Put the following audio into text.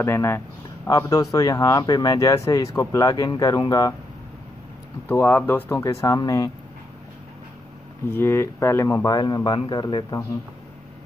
देना है। अब दोस्तों यहाँ पे मैं जैसे इसको प्लग इन करूँगा तो आप दोस्तों के सामने ये पहले मोबाइल में बंद कर लेता हूँ।